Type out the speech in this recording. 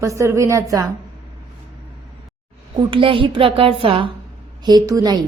पसरविण्याचा कुठल्याही प्रकारचा हेतू नाही.